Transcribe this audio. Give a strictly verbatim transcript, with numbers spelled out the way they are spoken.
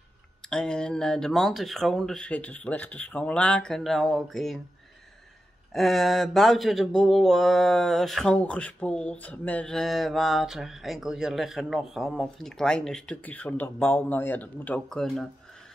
En uh, de mand is schoon, er zit ligt een schoon laken nou ook in. Uh, buiten de boel uh, schoongespoeld met uh, water. Enkel je leggen nog allemaal van die kleine stukjes van de bal. Nou ja, dat moet ook kunnen.